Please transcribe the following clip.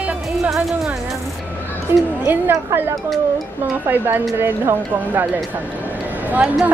Maano nga lang. Inakala ko mga 500 Hong Kong dollar something. Mahal na.